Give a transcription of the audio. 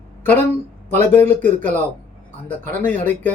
கடன் பல பேர்களுக்கு இருக்கலாம். அந்த கடனை அடைக்க.